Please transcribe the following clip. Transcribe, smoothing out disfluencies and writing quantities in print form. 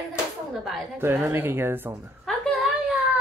是他送的吧？也太对，那 Mickey 应该是送的。好可爱呀！